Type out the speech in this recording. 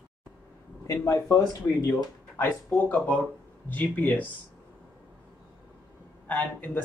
In my first video, I spoke about GPS, and in the